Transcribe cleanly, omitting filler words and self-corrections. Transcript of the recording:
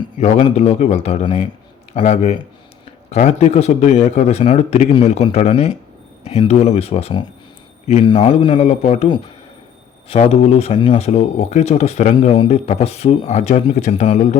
యోగనిద్రలోకి వెళ్తాడని, అలాగే కార్తీక శుద్ధ ఏకాదశి నాడు తిరిగి మేల్కొంటాడని హిందువుల విశ్వాసము. ఈ 4 నెలల పాటు సాధువులు, సన్యాసులు ఒకే చోట స్థిరంగా ఉండి తపస్సు, ఆధ్యాత్మిక చింతనలతో.